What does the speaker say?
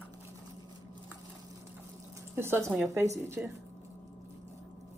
It sucks when your face itching.